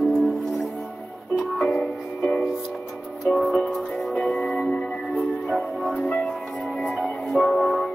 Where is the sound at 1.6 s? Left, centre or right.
Left.